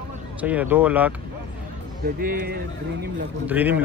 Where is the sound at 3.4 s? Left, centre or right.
Centre.